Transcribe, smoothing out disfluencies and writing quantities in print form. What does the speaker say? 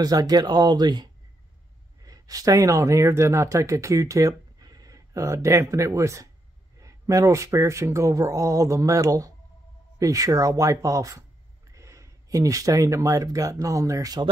As I get all the stain on here, then I take a Q-tip, dampen it with mineral spirits, and go over all the metal. Be sure I wipe off any stain that might have gotten on there. So.